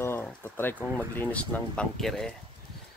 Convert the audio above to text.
Try kong maglinis ng bunker eh.